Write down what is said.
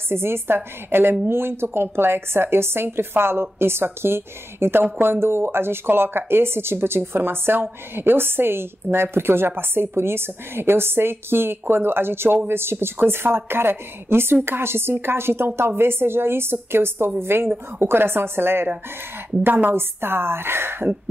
Narcisista, ela é muito complexa, eu sempre falo isso aqui. Então, quando a gente coloca esse tipo de informação, eu sei, né, porque eu já passei por isso, eu sei que quando a gente ouve esse tipo de coisa e fala, cara, isso encaixa, isso encaixa, então talvez seja isso que eu estou vivendo, o coração acelera, dá mal-estar,